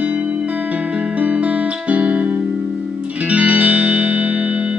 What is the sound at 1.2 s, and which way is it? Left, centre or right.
Music, right.